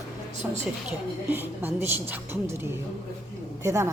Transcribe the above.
손수 이렇게 만드신 작품들이에요. 대단하죠.